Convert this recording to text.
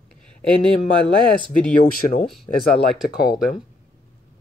And in my last videotional, as I like to call them,